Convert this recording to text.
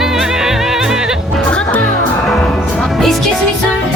갔다. Excuse me, sir.